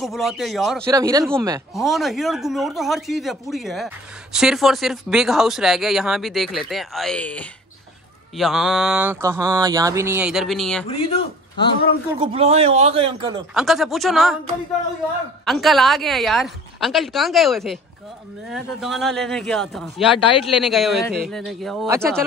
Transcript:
को बुलाते हैं यार। सिर्फ हिरन गुम है? हाँ ना, हिरन गुम है, और तो हर चीज है पूरी है। सिर्फ और सिर्फ बिग हाउस रह गया, यहाँ भी देख लेते हैं। आए यहाँ कहाँ, यहाँ भी नहीं है, इधर भी नहीं है। हाँ। यार अंकल को बुलाए, आ गए अंकल। अंकल से पूछो ना। हाँ, अंकल इधर आओ यार। अंकल आ गए हैं यार। अंकल कहाँ गए हुए थे? मैं तो दाना लेने गया था यार, डाइट लेने गए हुए थे। लेने गया हुआ। अच्छा।